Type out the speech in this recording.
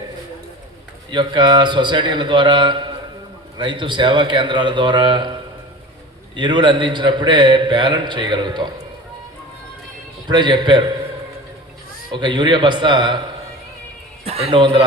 ఈ యొక్క సొసైటీల ద్వారా, రైతు సేవా కేంద్రాల ద్వారా ఎరువులు అందించినప్పుడే బ్యాలెన్స్ చేయగలుగుతాం. ఇప్పుడే చెప్పారు, ఒక యూరియా బస్తా 200.